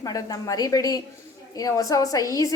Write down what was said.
ಮಾಡೋದನ್ನ ಮರಿಬೇಡಿ. ಇನ್ನು ಹೊಸ ಹೊಸ ಈಸಿ.